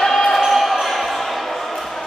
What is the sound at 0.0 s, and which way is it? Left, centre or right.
Basketball bounce, centre.